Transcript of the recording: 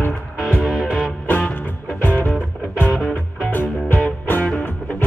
(no speech)